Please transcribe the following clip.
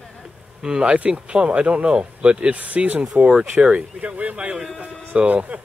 I think plum, I don't know, but it's season for cherry. So.